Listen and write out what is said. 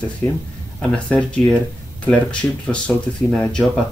Him, and a third-year clerkship resulted in a job at